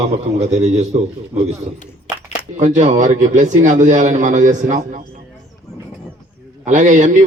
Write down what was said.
ముఖంగా తెలియజేస్తూ ముగిస్తుంది. కొంచెం వారికి బ్లెస్సింగ్ అందజేయాలని మనం చేస్తున్నాం. అలాగే ఎంబీ.